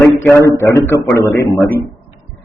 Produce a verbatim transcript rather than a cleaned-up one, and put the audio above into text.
உழைக்காது தடுக்கப்படுவதே மதி.